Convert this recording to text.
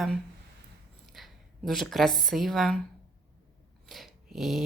Дуже красива. І